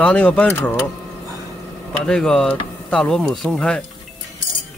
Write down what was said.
拿那个扳手把这个大螺母松开。